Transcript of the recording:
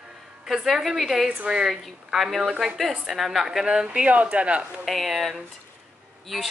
Because there are gonna be days where I'm gonna look like this and I'm not gonna be all done up, and you